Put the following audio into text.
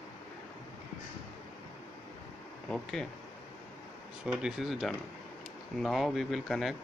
Okay, so this is done. Now we will connect.